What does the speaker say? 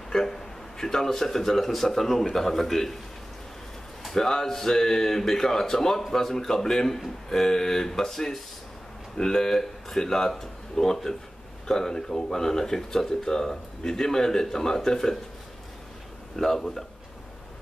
כן. שיטה נוספת זה להכניס את התנור מתחת לגריל. ואז בעיקר עצמות, ואז הם מקבלים בסיס לתחילת רוטב. כאן אני כמובן אנקה קצת את הגידים האלה, את המעטפת לעבודה.